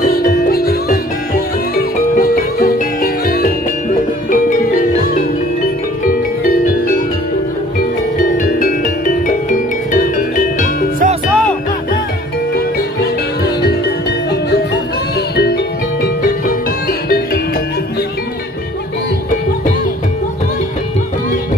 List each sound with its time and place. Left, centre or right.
0.1 s music: left
8.4 s music: left
11.2 s music: centre
15.3 s music: left